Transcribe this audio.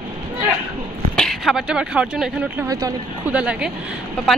খাবার টাবার খাওয়ার জন্য এখানে উঠলে হয়তো অনেক ক্ষুধা লাগে বা পানি।